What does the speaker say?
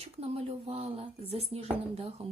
Намалювала з засніженим дахом.